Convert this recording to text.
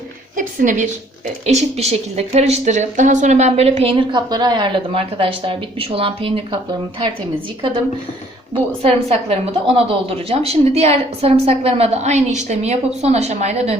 Hepsini bir eşit bir şekilde karıştırıp daha sonra ben böyle peynir kapları ayarladım arkadaşlar. Bitmiş olan peynir kaplarımı tertemiz yıkadım. Bu sarımsaklarımı da ona dolduracağım. Şimdi diğer sarımsaklarıma da aynı işlemi yapıp son aşamayla döneceğim.